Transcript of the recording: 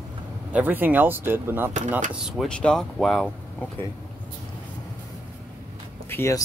Everything else did, but not the Switch dock? Wow. Okay. PS.